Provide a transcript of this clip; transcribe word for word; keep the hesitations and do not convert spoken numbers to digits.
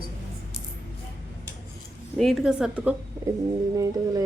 నీట్గా సర్దుకో, ఇది నీట్గా.